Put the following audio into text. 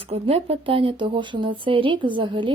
Складне питання, того що на цей рік взагалі.